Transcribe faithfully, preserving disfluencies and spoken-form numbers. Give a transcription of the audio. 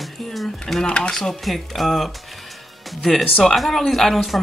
Here. And then I also picked up this. So I got all these items from